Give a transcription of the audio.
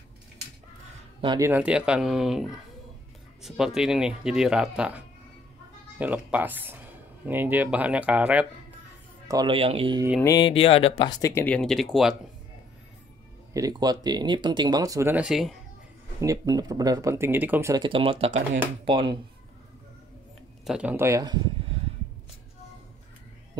Nah, dia nanti akan seperti ini nih, jadi rata. Ini lepas. Ini dia bahannya karet. Kalau yang ini dia ada plastiknya, dia jadi kuat. Jadi kuat dia. Ini penting banget sebenarnya sih. Ini benar-benar penting. Jadi kalau misalnya kita meletakkan handphone, kita contoh ya.